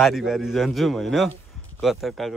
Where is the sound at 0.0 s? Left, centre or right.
Centre.